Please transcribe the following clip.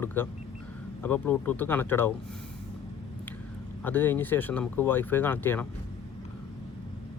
കൊടുക്കുക. അപ്പോൾ Bluetooth connected ആവും. അത് കഴിഞ്ഞ ശേഷം നമുക്ക് വൈഫൈ കണക്ട് ചെയ്യണം.